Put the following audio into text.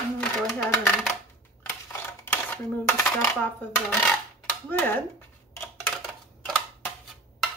I'm going to go ahead and just remove the stuff off of the lid.